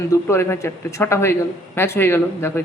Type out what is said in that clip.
দুটো আর এখানে চারটে, ছটা হয়ে গেল, ম্যাচ হয়ে গেল। দেখো।